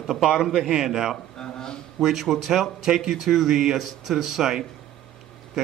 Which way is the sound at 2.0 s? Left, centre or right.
Centre.